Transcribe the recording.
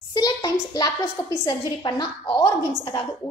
சில times laparoscopy surgery பண்ணால் organs, அதாவது